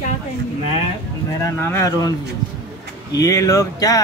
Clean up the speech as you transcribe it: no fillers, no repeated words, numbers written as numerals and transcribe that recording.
मेरा नाम है अरुण जी। ये लोग क्या।